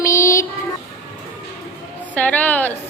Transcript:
મિત, સરસ.